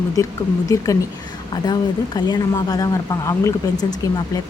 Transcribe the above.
முதிர்கன்னி, அதாவது கல்யாணமாகாதவங்க இருப்பாங்க, அவங்களுக்கு pension scheme apply.